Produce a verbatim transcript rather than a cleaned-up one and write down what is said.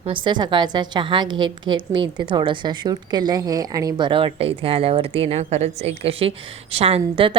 मस्त सकाळचा चहा घेत घेत मी इथे थोडंसं शूट केलं आहे आणि बरं वाटतं इथे आल्यावरती ना, खरंच एक अशी शांतता.